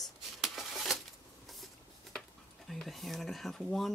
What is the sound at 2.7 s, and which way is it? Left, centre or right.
Speech, centre.